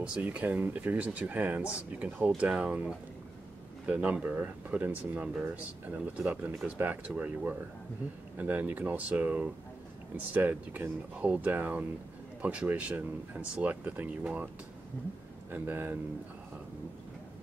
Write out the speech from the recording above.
So you can, if you're using two hands, you can hold down the number, put in some numbers, and then lift it up, and then it goes back to where you were. And then you can also, instead, you can hold down punctuation and select the thing you want, and then